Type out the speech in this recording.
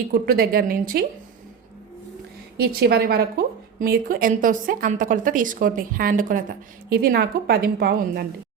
ఈ కుట్టు దగ్గర నుంచి ఈ చివరి వరకు మీకు ఎంత వస్తే అంత కొలత తీసుకోండి, హ్యాండ్ కొలత. ఇది నాకు 10.25 ఉందండి.